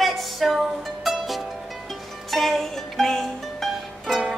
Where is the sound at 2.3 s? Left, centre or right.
Centre.